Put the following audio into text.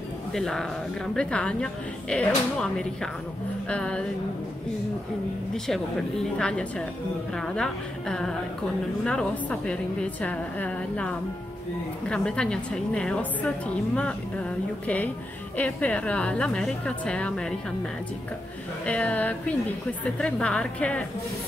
Della Gran Bretagna e uno americano. Dicevo, per l'Italia c'è Prada con Luna Rossa, per invece la Gran Bretagna c'è Ineos Team UK e per l'America c'è American Magic. Quindi queste tre barche.